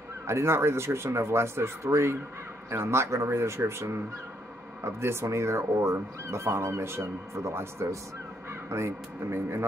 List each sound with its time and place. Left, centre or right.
0.3 s speech: right